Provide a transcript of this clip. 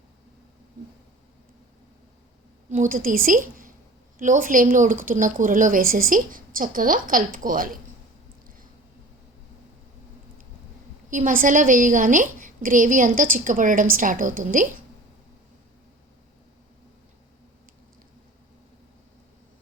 మూత తీసి లో ఫ్లేమ్లో ఉడుకుతున్న కూరలో వేసేసి చక్కగా కలుపుకోవాలి. ఈ మసాలా వేయగానే గ్రేవీ అంతా చిక్కబడడం స్టార్ట్ అవుతుంది.